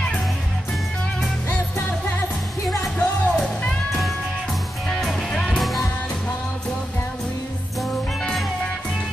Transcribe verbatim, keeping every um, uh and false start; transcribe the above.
Last got a pass, here I go. The line of cars drove down real slow.